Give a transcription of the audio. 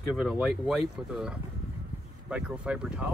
Give it a light wipe with a microfiber towel.